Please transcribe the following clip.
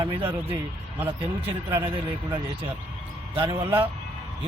మీద రుద్ది మన తెలుగు చరిత్ర అనేది లేకుండా చేశారు. దానివల్ల.